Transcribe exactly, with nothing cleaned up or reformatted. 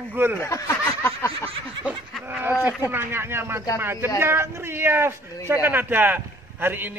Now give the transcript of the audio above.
Nah, situ nanyanya macam-macam ya ngerias. Saya kan ada hari ini.